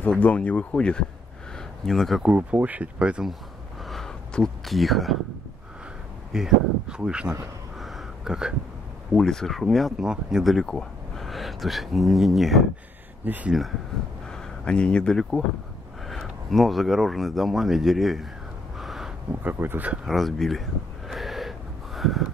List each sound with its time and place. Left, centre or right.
0.2 s speech: centre
2.2 s speech: centre
3.9 s a sound: centre
6.3 s speech: centre
7.8 s a sound: centre
9.1 s speech: centre
13.2 s speech: right
13.5 s speech: centre
14.3 s speech: centre
18.8 s a sound: centre
19.4 s speech: right
20.1 s speech: centre
21.1 s gasp: centre